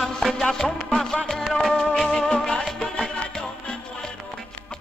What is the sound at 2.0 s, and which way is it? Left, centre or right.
Music, centre.